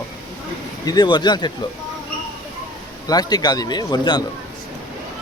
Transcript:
ఇది ఒరిజినల్ చెట్లు, ప్లాస్టిక్ కాదు, ఇవి ఒరిజినల్.